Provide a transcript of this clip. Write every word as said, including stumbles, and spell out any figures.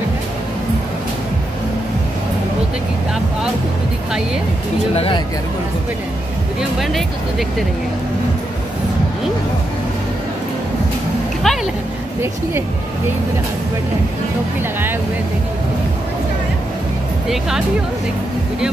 बोलते कि आप और कुछ भी दिखाइए। कुछ लगा है क्या? रुको रुको, वीडियो में बन रही है, कुछ तो देखते रहिएगा। देखिए यही मेरा हस्बैंड है, टोपी लगाए हुए, देखिए देखा भी हो, देख वीडियो।